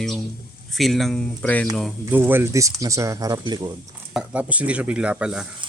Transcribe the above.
Yung feel ng preno, dual disc na sa harap likod. Tapos hindi siya bigla pala.